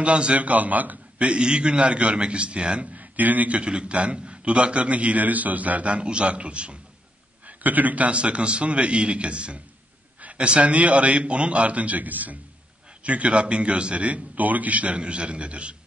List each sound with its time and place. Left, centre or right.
0.0 s a man's voice: right
1.1 s a man's voice: right
3.0 s a man's voice: right
3.6 s a man's voice: right
7.4 s a man's voice: right
13.0 s a man's voice: right